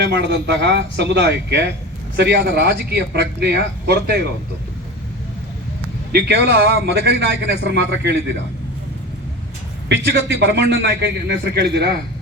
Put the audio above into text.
ಮಾಡಿದಂತಹ ಸಮುದಾಯಕ್ಕೆ ಸರಿಯಾದ ರಾಜಕೀಯ ಪ್ರಜ್ಞೆಯ ಕೊರತೆ ಇರುವಂಥದ್ದು. ನೀವು ಕೇವಲ ಮದಕರಿ ನಾಯಕನ ಹೆಸರು ಮಾತ್ರ ಕೇಳಿದ್ದೀರಾ, ಬಿಚ್ಚುಗತ್ತಿ ಭರಮಣ್ಣ ನಾಯಕನ ಹೆಸರು ಕೇಳಿದ್ದೀರಾ?